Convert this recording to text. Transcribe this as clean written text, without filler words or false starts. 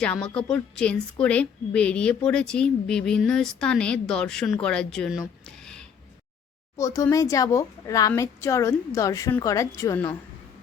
জামা কাপড় চেঞ্জ করে বেরিয়ে পড়েছি বিভিন্ন স্থানে দর্শন করার জন্য। প্রথমে যাব রামের চরণ দর্শন করার জন্য।